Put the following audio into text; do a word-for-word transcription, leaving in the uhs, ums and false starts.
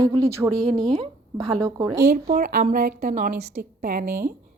এগুলি ঝরিয়ে নিয়ে ভালো করে এরপর আমরা একটা ননস্টিক প্যানে।